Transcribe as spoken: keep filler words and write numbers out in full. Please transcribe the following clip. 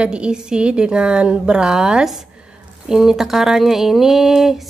Diisi dengan beras. Ini takarannya ini.